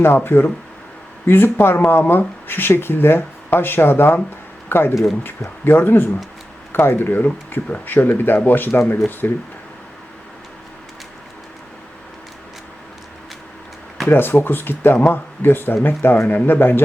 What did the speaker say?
Ne yapıyorum? Yüzük parmağımı şu şekilde aşağıdan kaydırıyorum küpü. Gördünüz mü? Kaydırıyorum küpü. Şöyle bir daha bu açıdan da göstereyim. Biraz fokus gitti ama göstermek daha önemli bence.